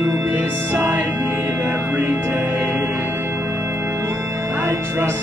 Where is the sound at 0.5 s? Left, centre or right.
Right.